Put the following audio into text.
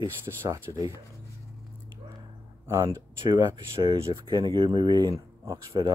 Easter Saturday, and 2 episodes of Canigou Marine Oxford